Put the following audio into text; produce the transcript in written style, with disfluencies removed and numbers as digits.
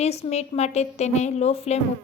30 minute માટે તેને લો flame.